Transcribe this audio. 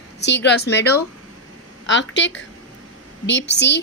Seagrass Meadow, Arctic, Deep Sea.